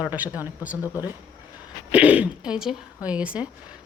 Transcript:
পরোটার সাথে অনেক পছন্দ করে। এই যে হয়ে গেছে।